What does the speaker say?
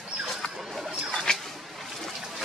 (no speech)